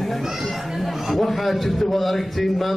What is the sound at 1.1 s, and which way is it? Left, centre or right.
A man's voice, centre.